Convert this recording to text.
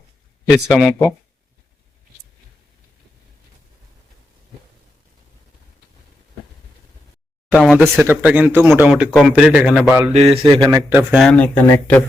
ইচ্ছা মতো। তো আমাদের সেটআপটা কিন্তু মোটামুটি কমপ্লিট। এখানে বাল্ব দিয়ে দিয়েছি, এখানে একটা ফ্যান, এখানে একটা।